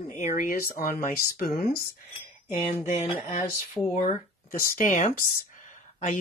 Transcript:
Areas on my spoons. And then as for the stamps, I